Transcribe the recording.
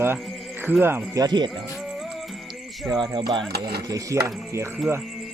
เครือ มะเขือเทศนะครับ แต่ว่าแถวบ้านก็เอิ้นมะเขือเคีย มะเขือเครือ